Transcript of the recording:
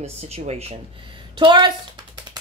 The situation. Taurus!